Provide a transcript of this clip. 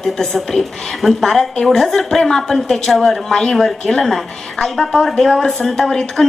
ते तसं प्रेम. मग महाराज एवढं जर प्रेम आपण त्याच्यावर माईवर केलं ना, आईबापावर, देवावर, संतावर इतकं.